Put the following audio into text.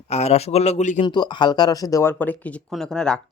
আর রসগোল্লাগুলি কিন্তু হালকা রসে দেওয়ার পরে কিছুক্ষণ এখানে রাখতে।